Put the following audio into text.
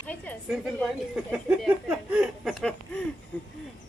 Simple mind.